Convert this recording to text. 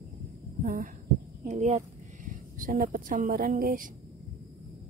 Nah, ini lihat, saya dapat sambaran guys.